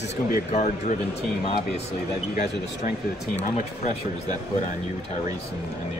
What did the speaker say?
It's going to be a guard-driven team, obviously, that you guys are the strength of the team. How much pressure does that put on you, Tyrese, and the